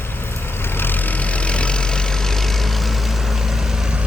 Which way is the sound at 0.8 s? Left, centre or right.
Left.